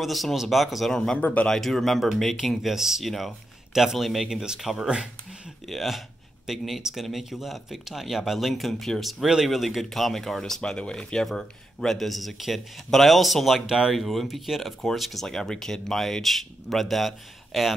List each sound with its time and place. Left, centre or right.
0.0 s speech: centre
0.9 s speech: centre
1.2 s speech: left
1.5 s speech: centre
2.7 s speech: centre
3.0 s speech: centre
4.3 s speech: centre
4.6 s speech: centre
10.6 s speech: left; by 13.6 s centre
13.6 s speech: centre
13.9 s speech: centre